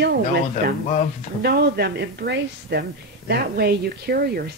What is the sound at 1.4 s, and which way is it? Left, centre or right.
A woman's voice, right.